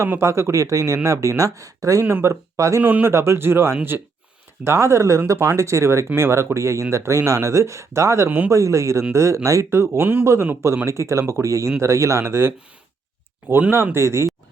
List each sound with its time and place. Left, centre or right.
0.2 s speech: right
2.0 s speech: right
2.8 s a man's voice: right
3.1 s a man's voice: right
13.6 s a man's voice: right